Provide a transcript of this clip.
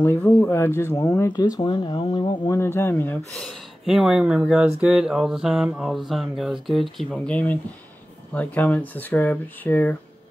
Evil. I just wanted this one. I only want one at a time, you know. Anyway, remember, guys, good all the time. All the time, guys, good. Keep on gaming. Like, comment, subscribe, share.